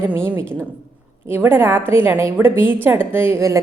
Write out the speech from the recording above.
മീൻ വിൽക്കുന്നു. ഇവിടെ രാത്രിയിലാണ്. ഇവിടെ ബീച്ച് അടുത്ത്.